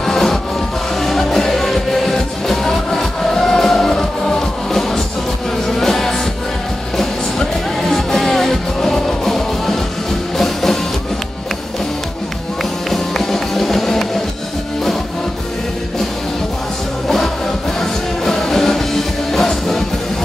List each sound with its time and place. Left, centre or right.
0.0 s music: centre
12.9 s music: centre
17.7 s music: centre